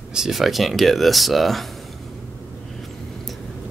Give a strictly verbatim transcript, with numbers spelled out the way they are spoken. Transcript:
See if I can't get this uh,